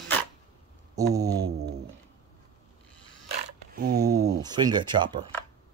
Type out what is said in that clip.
Ooh. Ooh, finger chopper.